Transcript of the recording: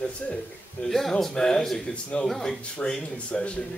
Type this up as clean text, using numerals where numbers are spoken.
That's it. There's no magic. It's no big training session.